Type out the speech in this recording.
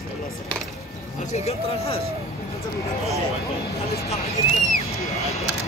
عرفتي القنطرة الحاج؟ انت من القنطرة خلي القرعة ديالك.